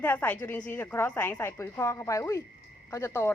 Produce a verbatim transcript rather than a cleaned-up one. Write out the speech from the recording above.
ถ้าใส่จุลินทรีย์สังเคราะห์แสงใส่ปุ๋ยคอกเข้าไปอุ้ยเขาจะโต